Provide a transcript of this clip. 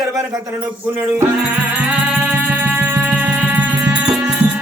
గర్భానికి అతను నొప్పుకున్నాడు.